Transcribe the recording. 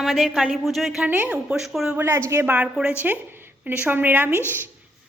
আমাদের কালী পুজো এখানে উপোস করবে বলে আজকে বার করেছে, মানে সব নিরামিষ।